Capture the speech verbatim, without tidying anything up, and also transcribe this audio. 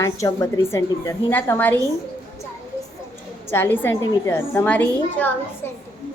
આઠ ચોક બત્રીસ સેન્ટીમીટર. હિના, તમારી? ચાલીસ સેન્ટીમીટર. તમારી? ચોવીસ.